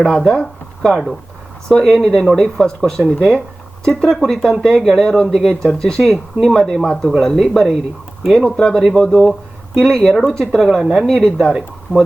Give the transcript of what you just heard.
ಆದ ಕಾಡು. ಸೊ ಏನಿದೆ ನೋಡಿ, ಫಸ್ಟ್ ಕ್ವಶನ್ ಇದೆ. ಚಿತ್ರ ಕುರಿತಂತೆ ಗೆಳೆಯರೊಂದಿಗೆ ಚರ್ಚಿಸಿ ನಿಮ್ಮದೇ ಮಾತುಗಳಲ್ಲಿ ಬರೆಯಿರಿ. ಏನು ಉತ್ತರ ಬರಿಬೋದು? ಇಲ್ಲಿ ಎರಡು ಚಿತ್ರಗಳನ್ನು ನೀಡಿದ್ದಾರೆ.